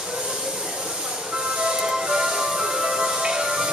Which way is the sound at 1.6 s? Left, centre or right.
Right.